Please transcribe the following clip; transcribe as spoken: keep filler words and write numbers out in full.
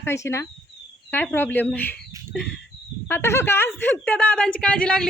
टाकायची ना, काय प्रॉब्लेम नाही. आता हो का, आज त्या दादांची काळजी लागली.